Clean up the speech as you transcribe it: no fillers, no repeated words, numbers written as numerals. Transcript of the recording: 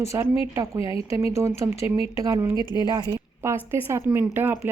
नुसार मीठ टाकूया. इथं मी 2 चमचे मीठ घालून घेतलेलं आहे. 5 ते 7 मिनटं आपल्या.